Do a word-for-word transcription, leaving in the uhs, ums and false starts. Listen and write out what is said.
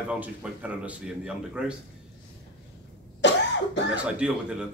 Vantage point perilously in the undergrowth. Unless I deal with it at